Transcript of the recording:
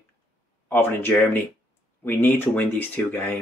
over in Germany. We need to win these two games.